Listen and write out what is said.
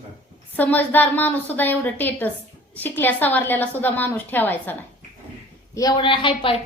समजदार माणूस सुद्धा एवढं टेटस शिकल्या सवारल्याला सुद्धा माणूस ठेवायचा नाही एवढा हायपाय.